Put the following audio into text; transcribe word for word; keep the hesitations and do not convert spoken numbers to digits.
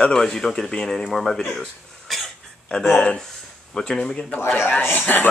Otherwise, you don't get to be in any more of my videos. And then, what's your name again? The Black Guy.